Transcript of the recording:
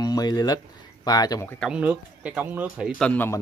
Ml pha cho một cái cống nước, cái cống nước thủy tinh mà mình.